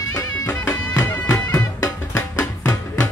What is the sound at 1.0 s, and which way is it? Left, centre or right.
Music, left.